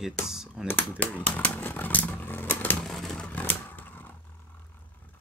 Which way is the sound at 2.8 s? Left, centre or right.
Centre.